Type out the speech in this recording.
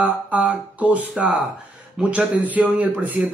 Acosta. Mucha atención, y el presidente.